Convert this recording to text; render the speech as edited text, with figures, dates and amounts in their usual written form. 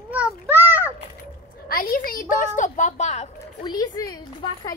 А Лиза не то что бабах. У Лизы два.